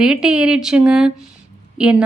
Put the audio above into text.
Rate ஏறிடுச்சுங்க.